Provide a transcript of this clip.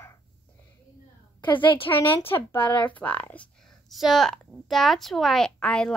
Because they turn into butterflies. So that's why I